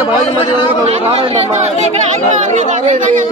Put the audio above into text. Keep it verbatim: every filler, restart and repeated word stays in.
బాలాజీ మందిరం రారండి అమ్మా.